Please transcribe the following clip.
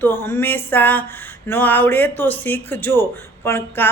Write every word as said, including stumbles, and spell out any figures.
તો હંમેશા ન આવડે તો શીખજો, પણ.